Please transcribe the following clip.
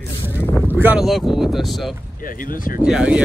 We got a local with us, so. Yeah, he lives here. Yeah.